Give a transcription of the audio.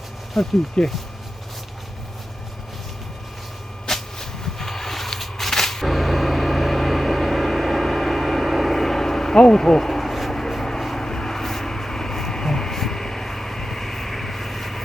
할 수 있게. 아우, 더워.